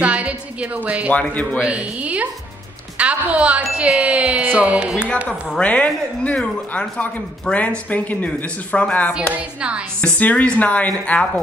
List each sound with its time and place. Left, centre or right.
0.0 s a woman's voice: right
1.1 s speech: left
1.6 s a woman's voice: right
5.6 s speech: left
9.3 s a woman's voice: right
10.0 s speech: centre